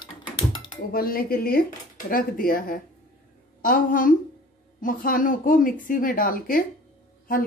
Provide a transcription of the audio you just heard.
उबलने के लिए रख दिया है। अब हम मखानों को मिक्सी में डाल के।